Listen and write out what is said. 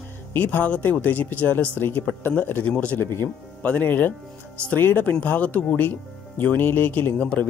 ഈ ഭാഗത്തെ ഉത്തേജിപ്പിച്ചാൽ സ്ത്രീക്ക് പെട്ടെന്ന് രതിമൂർച്ച ലഭിക്കും. 17. സ്ത്രീയുടെ പിൻഭാഗത്തുകൂടി യോനിയിലേക്ക് ലിംഗം.